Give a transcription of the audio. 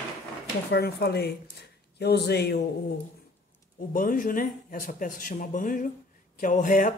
Conforme eu falei, eu usei o banjo, né? Essa peça chama banjo, que é o reto.